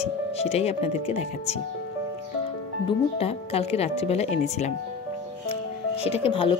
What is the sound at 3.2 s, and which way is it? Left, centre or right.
Speech, centre.